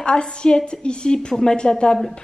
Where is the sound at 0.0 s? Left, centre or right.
Left.